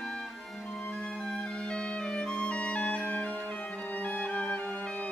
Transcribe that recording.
(no speech)